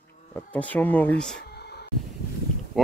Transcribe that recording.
Attention Maurice.